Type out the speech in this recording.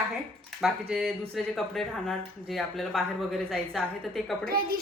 आहे. बाकीचे दुसरे जे कपडे राहणार, जे आपल्याला बाहेर वगैरे जायचं आहे, तर ते कपडे.